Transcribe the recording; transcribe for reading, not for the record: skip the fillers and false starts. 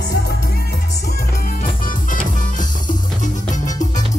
Se mantiene casual.